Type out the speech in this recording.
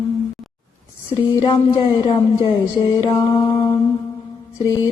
Shri Ram Jai Ram Jai Jai Ram. Shri.